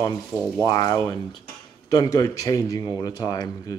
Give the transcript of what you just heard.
On for a while and don't go changing all the time, because